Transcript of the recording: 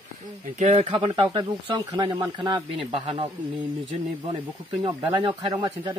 Hingke khapani tauktai buksong khwnai mankhana bini bahanok ni nijini boni bukhuktwino belaino khairokma sincha.